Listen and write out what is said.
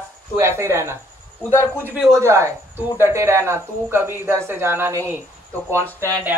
तू ऐसे ही रहना, उधर कुछ भी हो जाए तू डटे रहना, तू कभी इधर से जाना नहीं। तो कांस्टेंट।